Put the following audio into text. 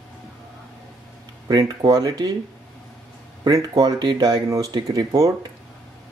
Print quality, print quality diagnostic report.